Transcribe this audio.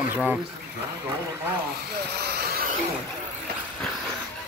Something's wrong. Jason trying to hold him off.